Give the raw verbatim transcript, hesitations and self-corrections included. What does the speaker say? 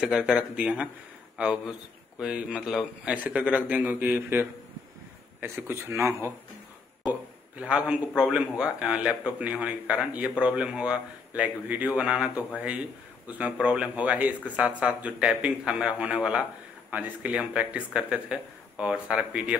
करके रख दिए हैं। अब कोई मतलब ऐसे करके रख दिए क्योंकि फिर ऐसे कुछ ना हो। तो फिलहाल हमको प्रॉब्लम होगा लैपटॉप नहीं होने के कारण, ये प्रॉब्लम होगा, लाइक वीडियो बनाना तो है ही, उसमें प्रॉब्लम होगा ही। इसके साथ साथ जो टाइपिंग था मेरा होने वाला, जिसके लिए हम प्रैक्टिस करते थे और सारा P D F.